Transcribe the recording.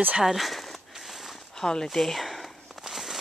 Just had holiday.